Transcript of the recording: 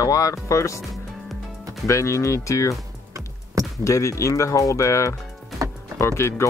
Wire first, then you need to get it in the hole there, hook it, go.